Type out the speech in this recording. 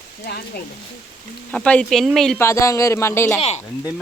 அப்பா, இது பெண் மயில் பாதாங்க மண்டையில. ரெண்டுமே.